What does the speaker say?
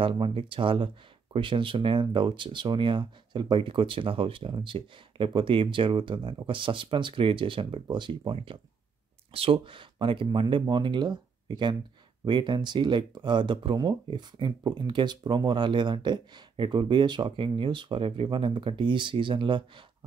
చాలా మందికి చాలా క్వశ్చన్స్ ఉన్నాయని డౌట్స్. సోనియా అసలు బయటికి వచ్చింది హౌస్లో నుంచి, లేకపోతే ఏం జరుగుతుందని ఒక సస్పెన్స్ క్రియేట్ చేశాను బిగ్ బాస్ ఈ పాయింట్లో. సో మనకి Monday మార్నింగ్లో we can wait and see like the promo. If in case promo రాలేదంటే it will be a shocking news for everyone. ఎందుకంటే ఈ సీజన్లో.